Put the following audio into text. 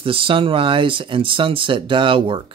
The sunrise and sunset dial work.